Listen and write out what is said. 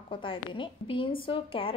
ಹಾಕೋತಾ ಇದ್ದೀನಿ. Beans, carrot.